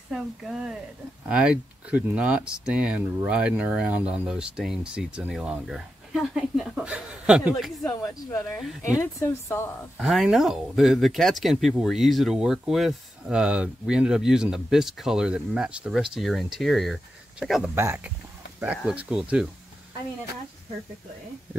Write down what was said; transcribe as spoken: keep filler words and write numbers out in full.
So good. I could not stand riding around on those stained seats any longer. I know. It looks so much better. And it's so soft. I know. The, the Katzkin people were easy to work with. Uh, we ended up using the bisque color that matched the rest of your interior. Check out the back. Back yeah. looks cool too. I mean, it matches perfectly.